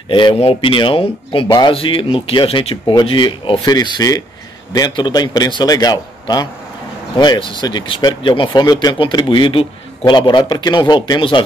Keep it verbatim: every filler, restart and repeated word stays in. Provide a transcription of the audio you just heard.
É uma opinião com base no que a gente pode oferecer dentro da imprensa legal, tá? Então é essa, essa dica. Espero que de alguma forma eu tenha contribuído, colaborado para que não voltemos a